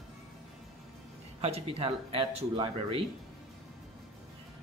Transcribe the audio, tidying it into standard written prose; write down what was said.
ហើយចុចពាក្យថា add to library។